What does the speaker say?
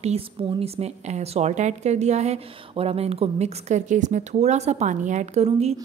Teaspoon इसमें salt add कर दिया है और अब मैं इनको मिक्स करके इसमें थोड़ा सा पानी ऐड करूँगी।